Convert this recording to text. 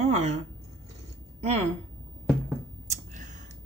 On.